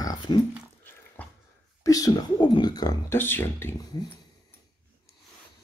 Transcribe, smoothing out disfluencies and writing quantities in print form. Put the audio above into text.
Bist du nach oben gegangen? Das ist ja ein Ding. Hm?